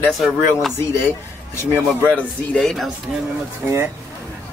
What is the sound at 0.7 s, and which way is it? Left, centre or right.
Speech, left.